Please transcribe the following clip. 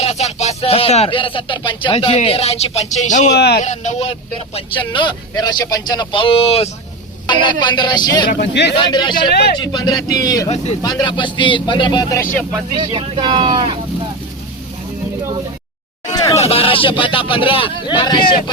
60, 65, 70, 13, 13 80, 85, 90, 13 90, 13 95, 1395 पाऊस. 50, 1500, 1525, 15 30, 15 35, 15 1535 एकता. 1200 15, 15 1200.